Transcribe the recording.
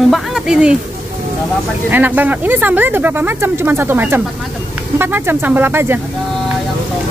Banget ini. Enak banget. Ini sambalnya ada berapa macam? Cuman satu macam? Empat macam. Sambal apa aja? Ada yang.